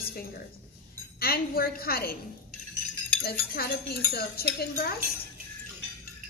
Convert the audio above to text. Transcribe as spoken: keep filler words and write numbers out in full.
Fingers. And we're cutting. Let's cut a piece of chicken breast.